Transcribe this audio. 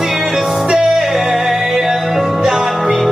Here to stay, and I'd be.